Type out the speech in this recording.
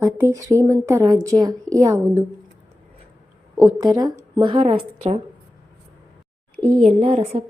ಅತಿ ಶ್ರೀಮಂತ ರಾಜ್ಯ ಯಾವುದು? ಉತ್ತರ: ಮಹಾರಾಷ್ಟ್ರ. ಈ ಎಲ್ಲ ರಸ.